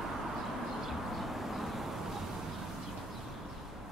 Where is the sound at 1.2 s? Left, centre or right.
Centre.